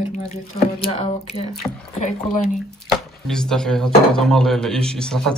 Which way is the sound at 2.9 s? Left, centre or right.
Centre.